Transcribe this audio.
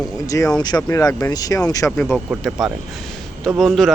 যে অংশ আপনি রাখবেন সে অংশ আপনি ভোগ করতে পারেন। তো বন্ধুরা।